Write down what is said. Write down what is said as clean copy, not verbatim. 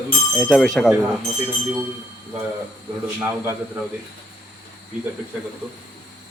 याच्यापेक्षा गाजू दे. मोठे नंदी होऊन नाव गाजत राहू दे, हीच अपेक्षा करतो.